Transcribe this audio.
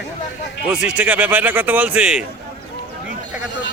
25 টাকা। ব্যাপারটা কত বলছে?